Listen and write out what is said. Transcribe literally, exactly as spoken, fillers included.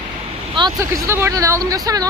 Aa, takıcıda bu arada ne aldım göstermedim.